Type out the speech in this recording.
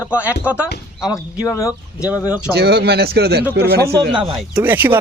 এক কথা, আমাকে কিভাবে হোক যেভাবে হোক যেভাবে হোক ম্যানেজ করে দেন, কিন্তু সম্ভব না ভাই। তুমি একই।